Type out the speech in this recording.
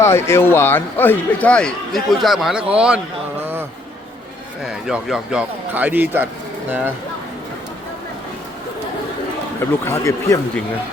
เอวหวาน เอ้ย ไม่ใช่ นี่กุยช่ายมหานคร แหมหยอกหยอกหยอกขายดีจัดนะ แบบลูกค้าเก็บเพียบจริงๆนะ